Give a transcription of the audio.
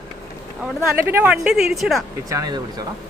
അവിടെ നല്ല പിന്നെ വണ്ടി തിരിച്ചിടാം. കിച്ചാണ് ഇത് പിടിച്ചോടാ.